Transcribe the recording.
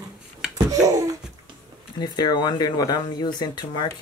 And if they're wondering what I'm using to mark